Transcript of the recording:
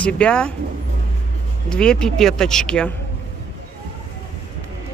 Себя две пипеточки.